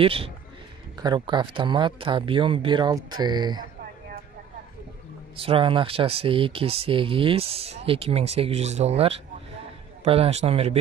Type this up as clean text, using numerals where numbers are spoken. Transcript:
Коробка автомат, объем 1.6. Сураган акчасы 2,8, 2800 доллар. Байланыш номери.